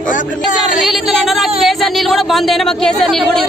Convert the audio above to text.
కేసీఆర్ నీళ్ళు ఇస్తున్నారు, కేసీఆర్ నీళ్ళు కూడా బంద్ అయినా మాకు కేసీఆర్ నీళ్ళు కూడా.